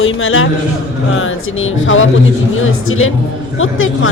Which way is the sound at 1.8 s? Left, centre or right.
Left.